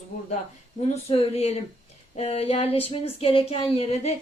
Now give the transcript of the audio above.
Burada. Bunu söyleyelim. Yerleşmeniz gereken yere de.